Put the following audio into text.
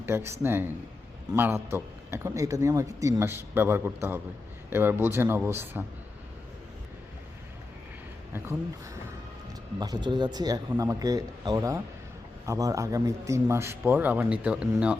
Tax নেয় মারাত্মক। এখন এটা নিয়ে আমাকে 3 মাস ব্যবহার করতে হবে। এবার বোঝেন অবস্থা। এখন বাসা চলে যাচ্ছি। এখন আমাকে ওরা আবার আগামী 3 মাস পর আবার নিতে।